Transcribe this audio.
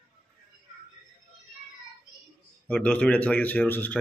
अगर दोस्तों वीडियो अच्छा लगे तो शेयर और सब्सक्राइब।